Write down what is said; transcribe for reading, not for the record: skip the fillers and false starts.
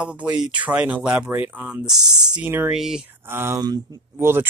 Probably try and elaborate on the scenery. Will the